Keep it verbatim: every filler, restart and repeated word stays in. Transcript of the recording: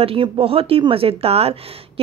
रही हूँ। बहुत ही मज़ेदार।